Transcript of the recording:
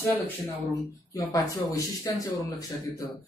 लक्षणावरून किंवा पाचव्या वैशिष्ट्यांच्या वरून लक्षात येतं.